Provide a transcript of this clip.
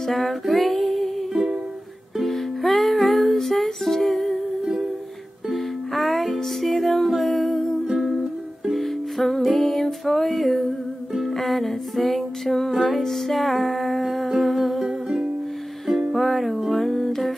Of green, red roses too. I see them bloom for me and for you, and I think to myself, what a wonderful.